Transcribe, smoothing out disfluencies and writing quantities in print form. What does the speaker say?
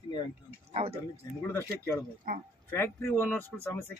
ಹೌದು. ಜನಗಳದಷ್ಟೇ ಕೇಳ್ಬೋದು. ಫ್ಯಾಕ್ಟ್ರಿ ಓನರ್ಸ್ಗಳ ಸಮಸ್ಯೆ.